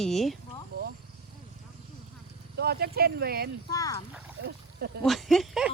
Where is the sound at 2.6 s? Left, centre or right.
Right.